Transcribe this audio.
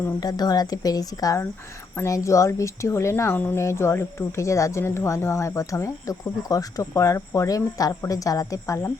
উনুনটা ধরাতে পেরেছি, কারণ মানে জল বৃষ্টি হলে না উনুনে জল একটু উঠে যায়, তার জন্য ধোঁয়া ধোঁয়া হয় প্রথমে। তো খুবই কষ্ট করার পরে আমি তারপরে জ্বালাতে পারলাম।